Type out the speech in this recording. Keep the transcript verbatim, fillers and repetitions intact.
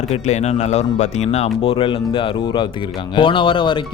மார்க்கெட்டில் என்ன நிலவரம்னு பார்த்தீங்கன்னா ஐம்பது ரூபாயிலேருந்து அறுபது ரூபா விற்றுக்கிருக்காங்க. போன வாரம் வரைக்கும்.